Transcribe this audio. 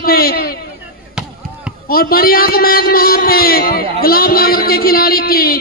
पे और बढ़िया मैच वहां पे गुलाबनगर के खिलाड़ी की।